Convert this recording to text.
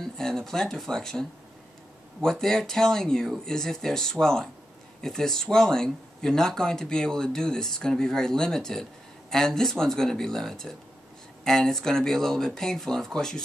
And the plantarflexion, what they're telling you is if they're swelling. If they're swelling, you're not going to be able to do this. It's going to be very limited. And this one's going to be limited. And it's going to be a little bit painful. And of course, you